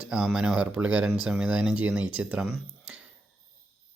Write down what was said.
മനോഹർ പുള്ളിക്കാരൻ സംവിധാനം ചെയ്യുന്ന ഈ ചിത്രം.